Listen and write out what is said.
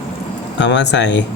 เอามาใส่